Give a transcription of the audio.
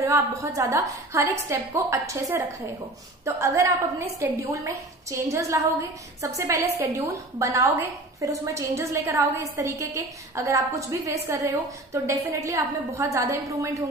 रहे हो, आप बहुत ज्यादा हर एक स्टेप को अच्छे से रख रहे हो। तो अगर आप अपने स्केड्यूल में चेंजेस लाओगे, सबसे पहले स्केड्यूल बनाओगे, फिर उसमें चेंजेस लेकर आओगे इस तरीके के, अगर आप कुछ भी फेस कर रहे हो तो डेफिनेटली आप में बहुत ज्यादा इंप्रूवमेंट होंगे।